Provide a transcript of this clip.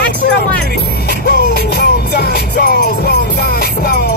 Extra one. Long time tall, long time.